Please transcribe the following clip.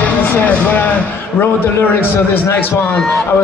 Said when I wrote the lyrics to this next one, I was